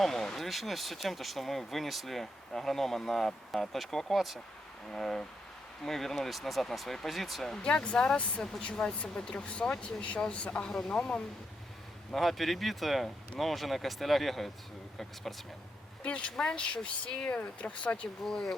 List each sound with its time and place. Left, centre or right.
0.0 s speech: centre
4.9 s speech: centre
7.4 s speech: centre
12.1 s speech: centre; by 18.1 s left
18.2 s speech: centre